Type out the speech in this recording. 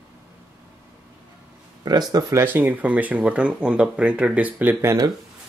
Press the flashing information button on the printer display panel.